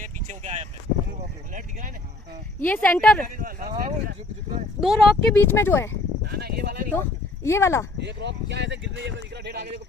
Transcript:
पीछे हो गया है। ये सेंटर दो रॉक के बीच में जो है, ना ये वाला तो ये वाला एक रॉक क्या ऐसे गिरने जैसा दिख रहा है, आगे देखो।